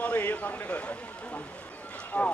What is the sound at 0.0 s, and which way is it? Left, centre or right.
Speech, left.